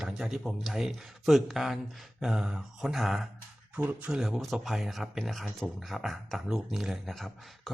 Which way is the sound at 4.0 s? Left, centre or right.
Centre.